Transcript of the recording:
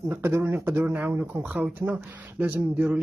نقدروا نعاونكم خاوتنا، لازم نديروا.